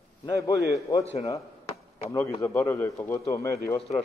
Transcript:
Najbolje ocjena, a mnogi zaboravljaju, pogotovo mediji, ostrašćeni.